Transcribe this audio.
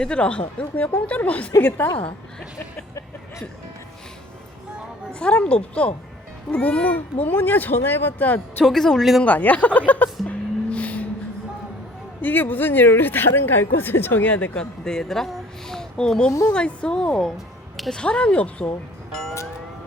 얘들아, 이거 그냥 공짜로 봐도 되겠다. 사람도 없어. 근데 모모니야 전화해봤자 저기서 울리는 거 아니야? 이게 무슨 일? 우리 다른 갈 곳을 정해야 될 것 같은데, 얘들아. 어, 뭐뭐가 있어. 사람이 없어.